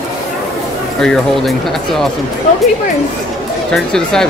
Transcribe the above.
Or you're holding. That's awesome. Oh, papers. Turn it to the side.